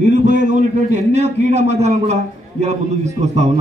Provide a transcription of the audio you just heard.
నిరుపయోగం ఉన్నటువంటి ఎన్నో క్రీడా మైదానాలు కూడా ఇలా ముందుకు తీసుకొస్తా ఉన్నాం.